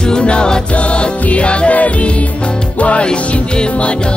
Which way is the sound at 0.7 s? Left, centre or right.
Left.